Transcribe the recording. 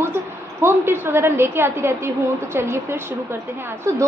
Home tips वगैरह लेके आती रहती हूँ। तो चलिए फिर शुरू करते हैं आज। तो।